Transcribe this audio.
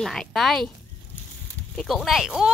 Lại đây. Cái củ này.